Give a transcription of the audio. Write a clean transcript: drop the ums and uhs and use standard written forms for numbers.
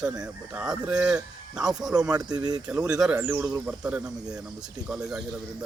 But ಆದರೆ ನಾವು follow ಮಾಡ್ತೀವಿ. ಕೆಲವ್ರು ಇದ್ದಾರೆ, ಹಳ್ಳಿ ಹುಡುಗರು ಬರ್ತಾರೆ ನಮಗೆ. ನಮ್ಮ ಸಿಟಿ ಕಾಲೇಜ್ ಆಗಿರೋದ್ರಿಂದ.